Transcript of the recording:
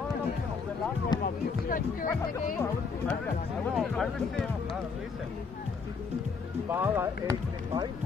You stretch during the game? I received, listen. Ball at 85.